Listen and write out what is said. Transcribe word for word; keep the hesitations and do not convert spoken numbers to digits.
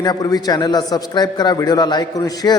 घेण्यापूर्वी चॅनलला सबस्क्राईब करा, व्हिडिओला लाईक करून शेअर.